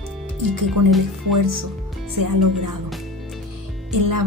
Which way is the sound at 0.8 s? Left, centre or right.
Right.